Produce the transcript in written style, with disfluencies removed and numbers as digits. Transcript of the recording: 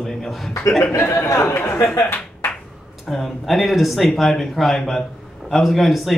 Made me laugh. I needed to sleep. I had been crying, but I wasn't going to sleep.